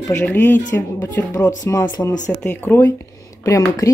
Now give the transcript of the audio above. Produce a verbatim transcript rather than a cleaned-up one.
Пожалеете. Бутерброд с маслом и с этой икрой. Прям икринка.